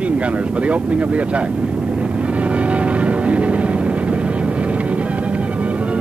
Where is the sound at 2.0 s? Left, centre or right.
Right.